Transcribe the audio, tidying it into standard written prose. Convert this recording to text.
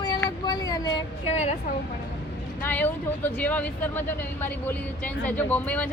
અલગ બોલી અને કેમેરા સામે પણ અલગ. ના, એવું છે, હું તો જેવા વિસ્તારમાં જાઉં ને એવી મારી બોલી ચેન્જ થાય. જો બોમ્બેમાં.